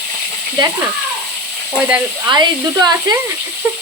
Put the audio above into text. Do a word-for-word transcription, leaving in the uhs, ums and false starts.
দেখ না, ওই দেখ, আর এই দুটো আছে।